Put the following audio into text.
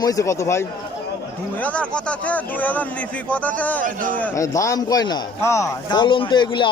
হয়েছে কত ভাই? 2000 কথাতে, 2000 নিচে কথাতে। মানে দাম কয় না? হ্যাঁ। ফলন তো এগুলো।